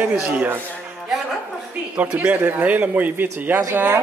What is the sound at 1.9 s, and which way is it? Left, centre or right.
A man's voice, centre.